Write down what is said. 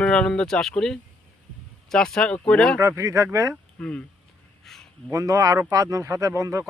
আনন্দ চাষ করি, চাষ করে মনটা ফ্রি থাকবে। বন্ধ আরো পাঁচজনের সাথে বন্ধ।